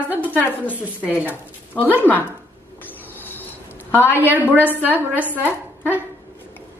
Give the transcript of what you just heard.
Da bu tarafını süsleyelim. Olur mu? Hayır, burası, burası. Heh.